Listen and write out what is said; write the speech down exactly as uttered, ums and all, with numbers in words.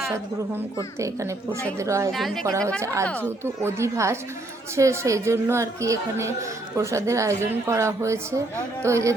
প্রসাদ গ্রহণ করতে। এখানে প্রসাদেরও আয়োজন করা হয়েছে। আজ যেহেতু অধিবাস, সে সেই জন্য আর কি এখানে প্রসাদের আয়োজন করা হয়েছে। তো এই যে।